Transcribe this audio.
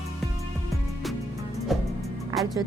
আর যদি